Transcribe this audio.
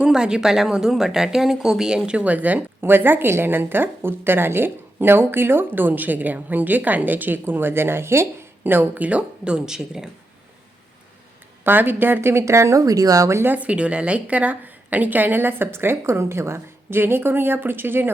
एकूण भाजीपाल्यामधून बटाटे आणि कोबी यांचे वजन वजा केल्यानंतर उत्तर आले 9 किलो 200 ग्रॅम. म्हणजे कांद्याचे एकूण वजन आहे 9 किलो 200 ग्रॅम. पहा विद्यार्थी मित्रांनो, व्हिडिओ आवडल्यास व्हिडिओला लाईक करा आणि चॅनलला सबस्क्राईब करून ठेवा, जेणेकरून या पुढचे जे